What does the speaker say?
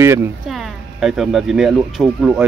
មាន ចា ហើយត្រឹមតែជាអ្នកលក់ឈូកលក់អី។